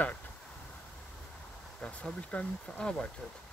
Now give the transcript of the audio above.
Das habe ich dann verarbeitet.